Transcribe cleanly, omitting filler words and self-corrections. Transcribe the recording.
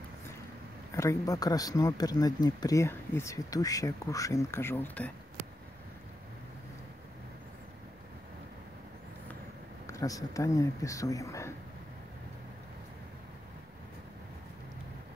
Рыба краснопер на Днепре и цветущая кувшинка желтая. Красота неописуемая.